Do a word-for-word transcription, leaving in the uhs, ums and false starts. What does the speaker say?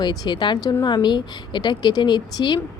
হয়েছে, তার জন্য আমি এটা কেটে নিচ্ছি।